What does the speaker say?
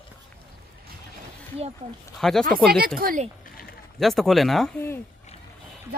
ये पण. हा जास्त खोल दिसतोय. सगळ्यात खोल आहे. जास्त खोल आहे ना? हम्म.